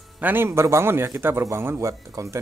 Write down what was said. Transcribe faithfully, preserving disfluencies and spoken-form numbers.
Nah, ini baru bangun ya, kita baru bangun buat konten.